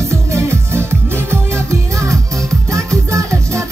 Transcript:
Rozumieć, nie moja wina, tak uzależnia.